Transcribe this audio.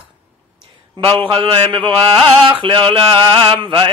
ברוך אדוני המבורך לעולם.